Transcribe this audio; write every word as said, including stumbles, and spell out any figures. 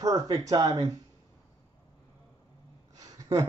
Perfect timing.